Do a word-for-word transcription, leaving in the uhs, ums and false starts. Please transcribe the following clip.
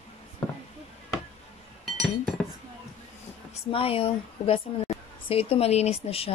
Hmm? Smile. Hugasan mo na. So, ito malinis na siya.